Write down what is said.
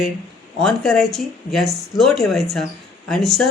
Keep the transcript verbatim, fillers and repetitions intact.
On करायची, gas slow ठेवायचा आणि सर्व.